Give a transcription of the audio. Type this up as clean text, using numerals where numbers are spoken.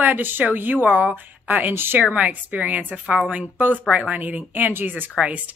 Glad to show you all and share my experience of following both Brightline Eating and Jesus Christ.